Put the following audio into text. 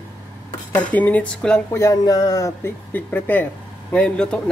30 minutes ko lang po yan na prepare. Ngayon luto na.